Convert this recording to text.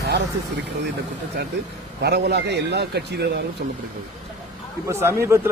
RSS இருக்கிறது என்ற குற்றச்சாட்டு பரவலாக எல்லா கட்சியினராலும் சொல்லப்படுகிறது. இப்ப சமீபத்தில்.